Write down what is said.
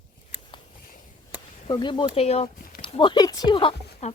여기 보세요. 머리 치워.